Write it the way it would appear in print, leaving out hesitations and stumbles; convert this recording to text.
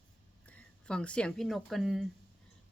ฟังเสียงพี่นกกัน